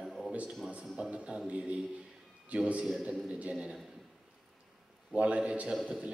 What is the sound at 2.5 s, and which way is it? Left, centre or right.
A man's voice, right.